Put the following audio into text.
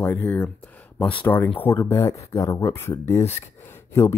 Right here, my starting quarterback got a ruptured disc. He'll be